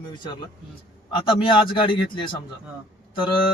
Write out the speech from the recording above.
मी विचारलं. आता मी आज गाडी घेतली आहे समजा, तर.